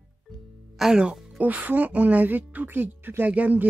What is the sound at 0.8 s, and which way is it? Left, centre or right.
Speech, centre.